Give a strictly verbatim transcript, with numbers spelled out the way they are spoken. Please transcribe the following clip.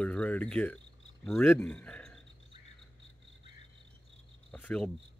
Ready to get ridden. I feel